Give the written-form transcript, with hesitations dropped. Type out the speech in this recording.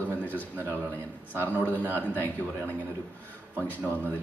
എന്ന് വിശ്വസിക്കുന്ന ഒരാളാണ് ഞാൻ. സാറിനോട് തന്നെ ആദ്യം thank you പറയുകയാണ് ഇങ്ങനെ ഒരു ഫംഗ്ഷന് വന്നതിൽ.